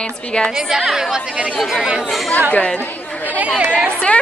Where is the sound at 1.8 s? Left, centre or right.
Centre.